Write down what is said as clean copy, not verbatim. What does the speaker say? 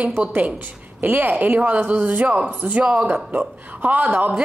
Potente. Ele roda todos os jogos? Joga, roda,